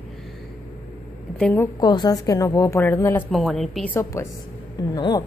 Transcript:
Tengo cosas que no puedo poner donde las pongo en el piso, pues no.